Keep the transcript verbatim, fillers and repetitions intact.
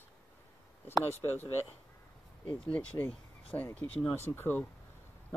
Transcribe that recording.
There's no spills of it. It's literally something that keeps you nice and cool.